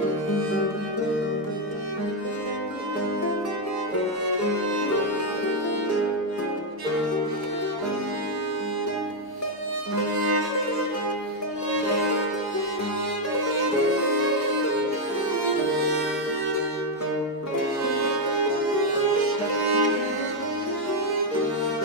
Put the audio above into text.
(no speech)